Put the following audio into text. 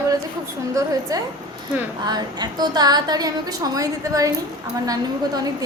বলেছে খুব সুন্দর হয়েছে। আর এত তাড়াতাড়ি আমি ওকে সময় দিতে পারিনি, আমার নান্নিমুখে তো অনেক।